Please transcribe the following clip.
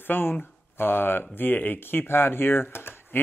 Phone via a keypad here.